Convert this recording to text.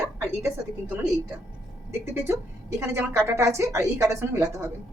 আর এইটার সাথে কিন্তু আমার এইটা দেখতে পেয়েছো, এখানে যেমন কাটাটা আছে আর এই কাটার সঙ্গে মেলাতে হবে।